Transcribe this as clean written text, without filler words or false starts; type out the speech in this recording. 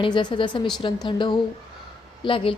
आणि जसं जसं मिश्रण थंड होऊ लागेल.